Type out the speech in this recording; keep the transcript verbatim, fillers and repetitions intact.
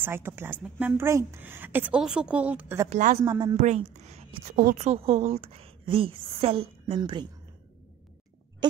Cytoplasmic membrane. It's also called the plasma membrane. It's also called the cell membrane.